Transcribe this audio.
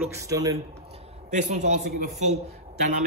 Looks stunning. This one's also got the full dynamic.